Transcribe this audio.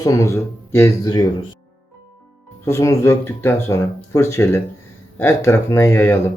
Sosumuzu gezdiriyoruz. Sosumuzu döktükten sonra fırçayla her tarafına yayalım.